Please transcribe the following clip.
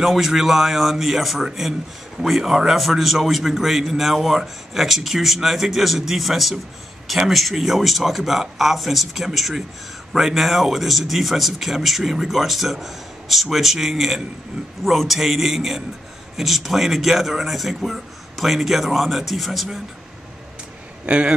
Always rely on the effort, and our effort has always been great, and now our execution. I think there's a defensive chemistry. You always talk about offensive chemistry. Right now, there's a defensive chemistry in regards to switching and rotating and just playing together, and I think we're playing together on that defensive end. And